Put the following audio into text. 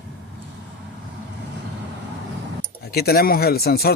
Aquí tenemos el sensor.